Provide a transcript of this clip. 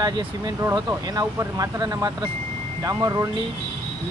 જે cement road હતો એના ઉપર માત્ર ને માત્ર ડામર રોડની.